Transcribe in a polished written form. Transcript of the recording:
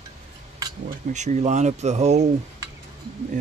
Make sure you line up the hole.